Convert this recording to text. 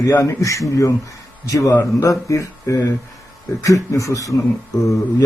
Yani 3 milyon civarında bir Kürt nüfusunun.